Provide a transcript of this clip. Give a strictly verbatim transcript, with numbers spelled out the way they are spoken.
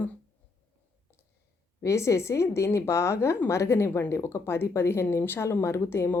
వేసేసి దీన్ని బాగా మరగనివ్వండి. ఒక పది పదిహేను నిమిషాలు మరుగుతే ఏమో.